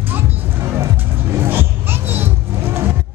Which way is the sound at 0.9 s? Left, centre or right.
Right.